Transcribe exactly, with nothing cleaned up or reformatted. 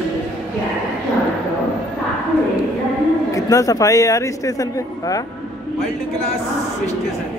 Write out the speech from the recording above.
कितना सफाई है यार इस स्टेशन पे। हाँ, world class station.